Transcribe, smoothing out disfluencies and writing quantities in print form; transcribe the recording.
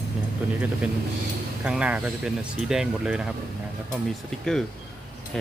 เนี่ยตัวนี้ก็จะเป็น ข้างหน้าก็จะเป็นสีแดงหมดเลยนะครับผมนะแล้วก็มีสติกเกอร์